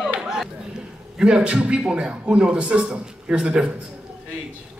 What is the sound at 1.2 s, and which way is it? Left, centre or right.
A man's voice, right.